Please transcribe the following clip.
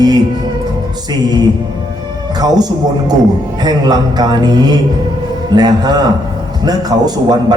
4. เขาสุมนกูฏแห่งลังกานี้ และ 5. ณ เขาสุวรรณ